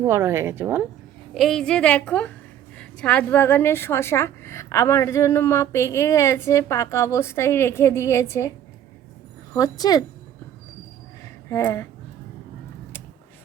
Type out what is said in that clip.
বড় হয়ে গেছে বল। এই যে দেখো ছাদ বাগানের শশা, আমার জন্য মা পেকে গেছে, পাকা অবস্থায় রেখে দিয়েছে। হচ্ছে, হ্যাঁ।